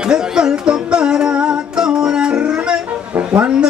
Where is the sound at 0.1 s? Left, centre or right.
Centre.